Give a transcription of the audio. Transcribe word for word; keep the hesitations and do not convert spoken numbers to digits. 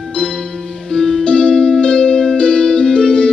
(no speech)